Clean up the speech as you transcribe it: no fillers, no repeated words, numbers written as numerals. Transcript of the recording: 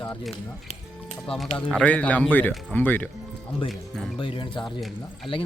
Charge വരുന്നത്. അപ്പോൾ നമുക്കത് 60 രൂപ, 50 രൂപ, 50 രൂപ. 50 രൂപ, 50 രൂപയാണ് ചാർജ് വരുന്നത്. അല്ലെങ്കിൽ.